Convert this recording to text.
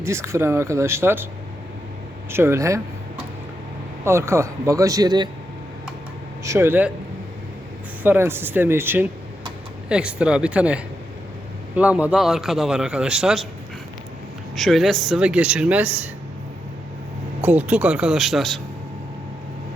Disk fren arkadaşlar. Şöyle arka bagaj yeri, şöyle fren sistemi için ekstra bir tane lamba da arkada var arkadaşlar. Şöyle sıvı geçirmez koltuk arkadaşlar.